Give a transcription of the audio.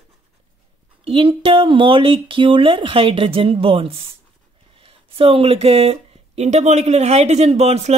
Intermolecular hydrogen bonds. So உங்களுக்கு intermolecular hydrogen பாண்ட்ஸில்.